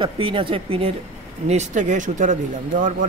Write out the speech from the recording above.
Pin আছে, পিনের নিচ থেকে সুতাটা দিলাম, দেওয়ার পরে।